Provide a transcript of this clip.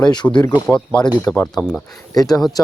এই সুদীর্ঘ পথ পাড়ি দিতে পারতাম না। এটা হচ্ছে।